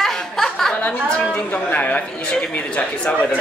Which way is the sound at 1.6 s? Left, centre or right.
Left.